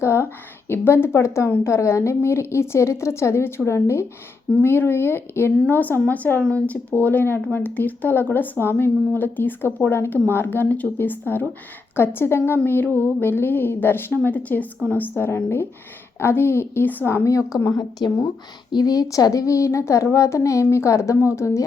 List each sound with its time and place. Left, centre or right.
0.0 s a woman's voice: left
1.2 s a woman's voice: left
5.5 s speech: left
14.2 s a woman's voice: left
17.2 s a woman's voice: left
18.9 s a woman's voice: left